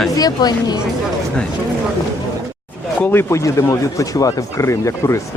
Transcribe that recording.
З Японії. Коли поїдемо відпочивати в Крим як туристи?